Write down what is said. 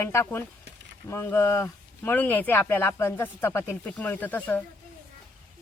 टाकून मग मळून घ्यायचं आहे आपल्याला, आपण जसं चपातीला पीठ मळतो तसं.